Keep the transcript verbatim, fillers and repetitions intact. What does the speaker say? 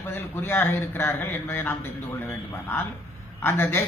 என்பதில் குறியாக இருக்கிறார்கள் என்பதை நாம் தெரிந்து கொள்ள வேண்டுமானால் அந்த தேச.